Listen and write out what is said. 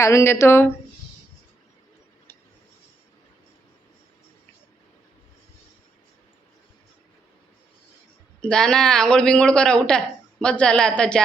घालून देतो. जा ना, आंघोळ बिंघोळ करा, उठा, बस झाला आता.